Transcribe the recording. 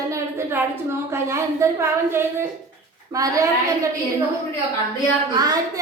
എന്നെ എടുത്തിട്ട് അടിച്ചു നോക്കാം. ഞാൻ എന്തൊരു പാവം ചെയ്ത്? മര്യാദ എന്റെ വീട്ടിൽ 800 രൂപ കറണ്ട് ചാർജ്. 1000.